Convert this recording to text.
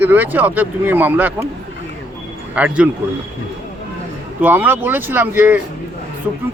রয়েছে, অতএব তুমি এই মামলা এখন অ্যাডজর্ন করে দাও। তো আমরা বলেছিলাম যে সুপ্রিম।